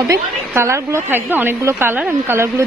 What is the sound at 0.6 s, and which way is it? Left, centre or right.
Speech, right.